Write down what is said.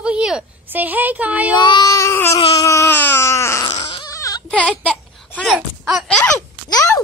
Over here. Say hey, Kyle. Hold on. No!